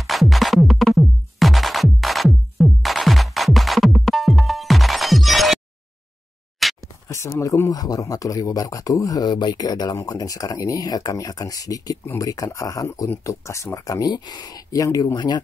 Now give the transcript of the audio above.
Assalamualaikum warahmatullahi wabarakatuh. Baik, dalam konten sekarang ini kami akan sedikit memberikan arahan untuk customer kami yang di rumahnya.